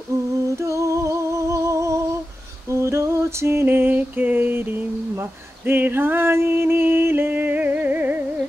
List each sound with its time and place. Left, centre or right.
0.6 s humming: right
2.7 s female singing: right
5.7 s music: right